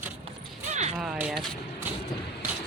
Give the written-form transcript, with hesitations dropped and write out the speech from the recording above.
હા યાર.